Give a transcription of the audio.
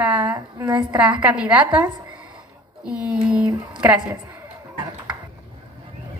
Nuestras candidatas y gracias.